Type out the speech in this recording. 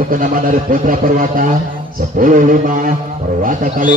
Nama dari Putra Perwata 10-5 Perwata kali.